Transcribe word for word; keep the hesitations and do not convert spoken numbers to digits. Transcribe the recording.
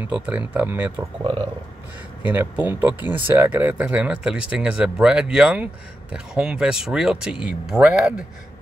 Treinta metros cuadrados. Tiene punto quince acres de terreno. Este listing es de Brad Young, de HomeVest Realty. Y Brad.